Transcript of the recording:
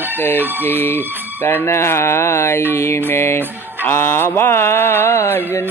की तन्हाई में आवाज।